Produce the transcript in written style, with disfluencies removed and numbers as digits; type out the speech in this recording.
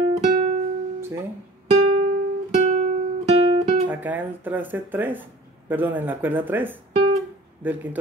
¿Sí? Acá en el traste 3, perdón, en la cuerda 3 del quinto.